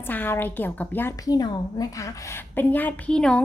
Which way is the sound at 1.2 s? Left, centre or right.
Left.